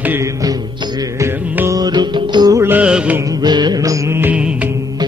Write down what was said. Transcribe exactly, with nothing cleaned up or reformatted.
ചേർന്നൊരു കുളവും വേണം.